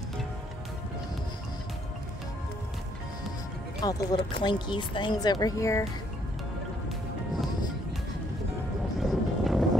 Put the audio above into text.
All the little clinkies things over here.